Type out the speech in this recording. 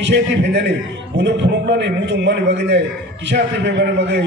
Kisa twi phainani, buino phunuknani muchungmani bagwi nai, kisa twi phaimani bagwi.